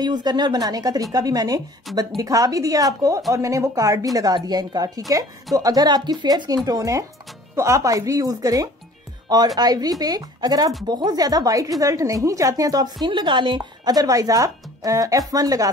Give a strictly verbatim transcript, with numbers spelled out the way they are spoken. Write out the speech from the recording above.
Use करना है और बनाने का तरीका भी मैंने दिखा भी दिया आपको और मैंने वो कार्ड भी लगा दिया इनका, ठीक है। तो अगर आपकी fair skin tone है तो आप आइवरी यूज करें, और आइवरी पे अगर आप बहुत ज्यादा वाइट रिजल्ट नहीं चाहते हैं तो आप स्किन लगा लें, अदरवाइज आप एफ वन लगा।